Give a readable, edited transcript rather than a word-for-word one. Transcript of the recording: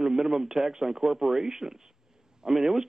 Minimum tax on corporations. I mean, it was